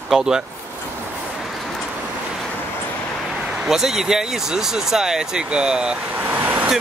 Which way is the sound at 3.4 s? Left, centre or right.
Centre.